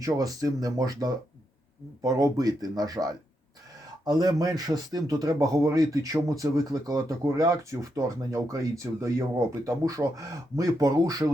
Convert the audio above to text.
Нічого з цим не можна поробити, на жаль. Але менше з тим, то треба говорити, чому це викликало таку реакцію, вторгнення українців до Європи, тому що ми порушили.